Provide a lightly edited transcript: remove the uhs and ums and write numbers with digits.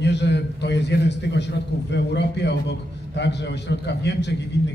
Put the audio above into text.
Że to jest jeden z tych ośrodków w Europie, obok także ośrodka w Niemczech i w innych.